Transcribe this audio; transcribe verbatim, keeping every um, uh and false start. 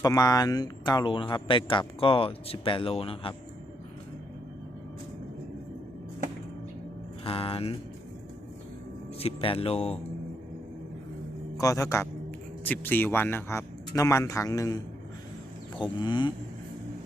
ประมาณ เก้า โลนะครับ ไปกลับก็ สิบแปด โลนะครับ หาร สิบแปด โล ก็เท่ากับ สิบสี่ วันนะครับ น้ำมันถังหนึ่งผม